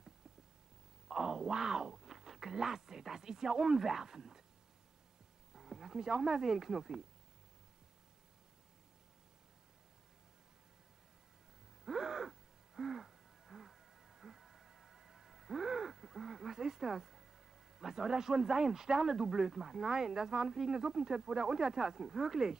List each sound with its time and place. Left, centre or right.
1.0 s speech: centre
5.5 s a sound: centre
6.2 s speech: centre
11.8 s gasp: centre
17.7 s speech: centre